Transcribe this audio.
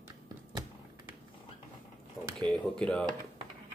Okay, hook it up.